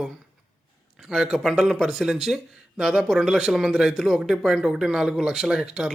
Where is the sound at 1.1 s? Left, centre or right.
Centre.